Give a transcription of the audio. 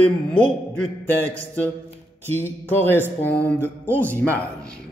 Les mots du texte qui correspondent aux images.